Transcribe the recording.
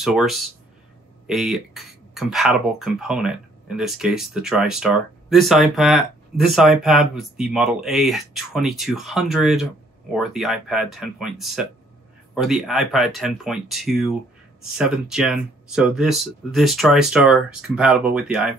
Source a compatible component, in this case the TriStar. This iPad was the model A2200 or the iPad 10.7 or the iPad 10.2 7th gen. So this TriStar is compatible with the